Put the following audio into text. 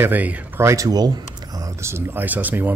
I have a pry tool. This is an iSesamo